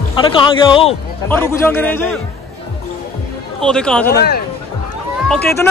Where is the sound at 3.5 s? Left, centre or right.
Centre.